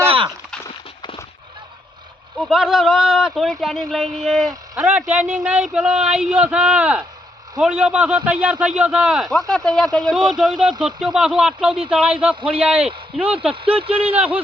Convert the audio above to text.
ઉભા રહો, થોડી ટ્રેનિંગ લઈ લઈએ. અરે ટ્રેનિંગ નહીં, પેલો આવી ગયો છે ખોળિયો, પાછો તૈયાર થઈ ગયો છે. કોકા તૈયાર થઈ ગયો? તું જોયું તો ધોત્યો પાછું આટલો દી ચડાઈ છે ખોળિયાએ, એનું ધોત્યું ચીડી નાખું.